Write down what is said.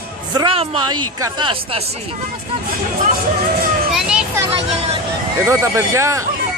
Δράμα η κατάσταση. Δεν ήρθε ο Αγγελόνης. Εδώ τα παιδιά.